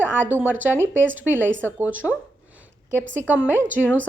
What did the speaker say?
આદુ મરચાંની પેસ્ટ બી લઈ શકો છો. કેપ્સિકમ મેં ઝીણું.